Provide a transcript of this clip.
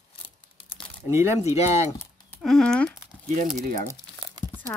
อันนี้เล่มสีแดง อือหือ ที่เล่มสีเหลือง ใช่